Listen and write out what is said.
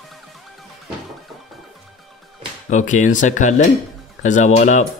Okay፣ እንሰካለን። ከዛ በኋላ።